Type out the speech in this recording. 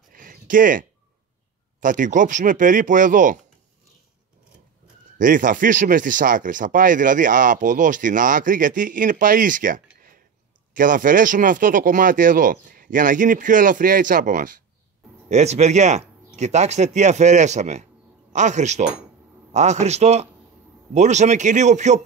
Και θα την κόψουμε περίπου εδώ. Δηλαδή θα αφήσουμε στις άκρες, θα πάει δηλαδή από εδώ στην άκρη, γιατί είναι παΐσια. Και θα αφαιρέσουμε αυτό το κομμάτι εδώ, για να γίνει πιο ελαφριά η τσάπα μας. Έτσι παιδιά, κοιτάξτε τι αφαιρέσαμε. Άχρηστο. Άχρηστο, μπορούσαμε και λίγο πιο